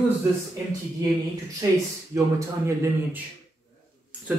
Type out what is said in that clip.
Use this mtDNA to trace your maternal lineage. So